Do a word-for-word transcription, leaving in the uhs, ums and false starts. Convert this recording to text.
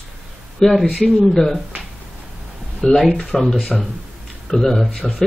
We are receiving the light from the sun to the earth's surface.